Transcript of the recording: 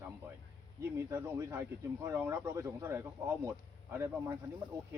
ซ้ำไปยิ่งมีทางวิสาหกิจชุมชนเขารองรับเราไปส่งเท่าไหร่เขาก็เอาหมด อะไรประมาณคันนี้มันโอเค